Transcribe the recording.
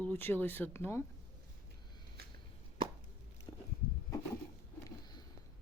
Получилось одно.